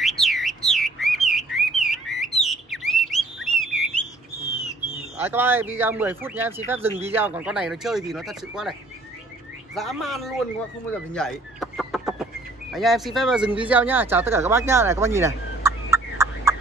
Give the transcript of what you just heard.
Đấy, các bác, video 10 phút nhá, em xin phép dừng video. Còn con này nó chơi thì nó thật sự quá này, dã man luôn, không bao giờ phải nhảy. Anh em xin phép dừng video nhá. Chào tất cả các bác nhá. Này các bác nhìn này.